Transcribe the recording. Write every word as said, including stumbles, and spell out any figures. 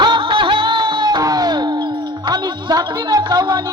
साहेब, आम्ही जातीनं जाऊ आणि.